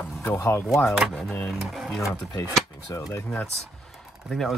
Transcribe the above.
go hog wild, and then you don't have to pay shipping. So I think that was.